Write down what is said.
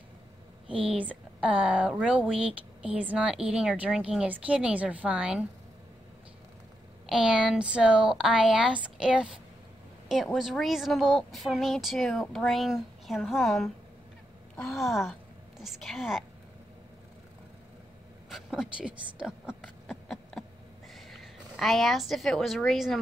He's real weak. He's not eating or drinking. His kidneys are fine. And so I asked if it was reasonable for me to bring him home. Ah, this cat. Would you stop? I asked if it was reasonable.